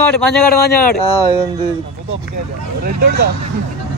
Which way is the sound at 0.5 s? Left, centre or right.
Left.